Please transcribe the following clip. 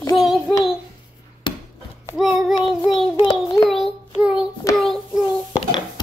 Roll, roll. Roll, roll, roll, roll, roll, roll, roll, roll.